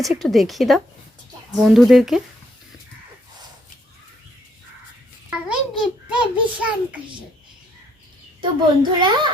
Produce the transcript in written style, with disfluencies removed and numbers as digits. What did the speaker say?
একটু দেখিয়ে দাও বন্ধুদেরকে। আমি গিফটে ভীষণ খুশি। তো বন্ধুরা,